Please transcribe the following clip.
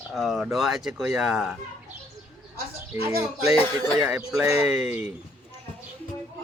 Oh, doa aja kuya. I-play si kuya, i-play.